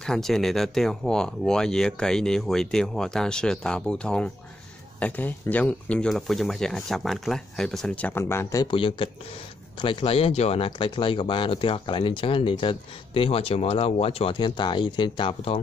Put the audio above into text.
看见你的电话，我也给你回电话，但是打不通。 OK អញ្ចឹងខ្ញុំយល់ថាពួកយើងប្រហែលជាអាចចាប់បានខ្លះហើយបើសិនចាប់មិនបានទេពួកយើងគិតខ្លីៗយកអាណាខ្លីៗក៏បានឧទាហរណ៍កន្លែងនេះអញ្ចឹង你的电话怎么了？我昨天打一天打不通。